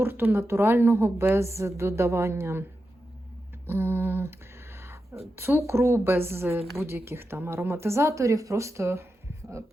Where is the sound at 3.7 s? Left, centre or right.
Right.